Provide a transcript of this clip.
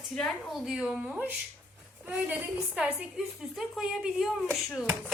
Tren oluyormuş. Böyle de istersek üst üste koyabiliyormuşuz.